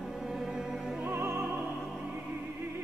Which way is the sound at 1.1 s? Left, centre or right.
Right.